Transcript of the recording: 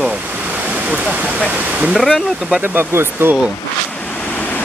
Beneran loh, tempatnya bagus tuh.